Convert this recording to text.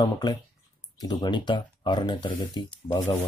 ಮಕ್ಕಳೇ, ಇದು ಗಣಿತ 6ನೇ ತರಗತಿ ಭಾಗ.